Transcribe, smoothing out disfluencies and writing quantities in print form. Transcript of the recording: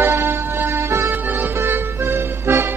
(no speech)